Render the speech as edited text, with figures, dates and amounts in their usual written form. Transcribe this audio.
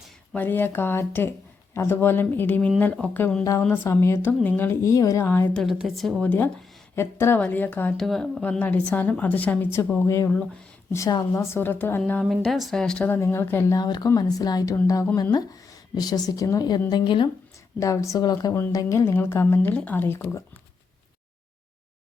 വലിയ കാറ്റ്, അതുപോലെ ഇടിമിന്നൽ ഒക്കെ ഉണ്ടാകുന്ന സമയത്തും നിങ്ങൾ ഈ ഒരു ആയത്തെടുത്ത് ഓതിയാൽ എത്ര വലിയ കാറ്റ് വന്നടിച്ചാലും അത് ശമിച്ചു പോവുകയുള്ളൂ. ഇൻഷാ അള്ളാഹ് സൂറത്ത് അന്നാമിന്റെ ശ്രേഷ്ഠത നിങ്ങൾക്ക് എല്ലാവർക്കും മനസ്സിലായിട്ടുണ്ടാകുമെന്ന് വിശ്വസിക്കുന്നു. എന്തെങ്കിലും ഡൗട്ട്സുകളൊക്കെ ഉണ്ടെങ്കിൽ നിങ്ങൾ കമൻറ്റിൽ അറിയിക്കുക.